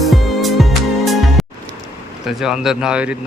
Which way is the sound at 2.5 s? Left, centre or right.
Centre.